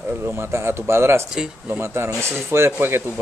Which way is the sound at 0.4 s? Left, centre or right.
Right.